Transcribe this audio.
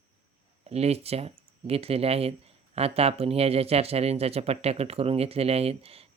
लेसच्या घेतलेल्या आहेत. आता आपण ह्या ज्या 4-4 इंचाच्या पट्ट्या कट करून घेतलेल्या आहेत.